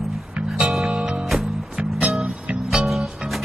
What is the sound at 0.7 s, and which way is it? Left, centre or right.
Music, centre.